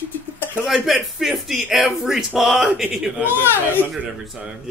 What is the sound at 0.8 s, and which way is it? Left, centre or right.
Speech, centre.